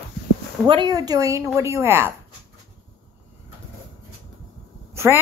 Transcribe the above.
What are you doing? What do you have? Fran?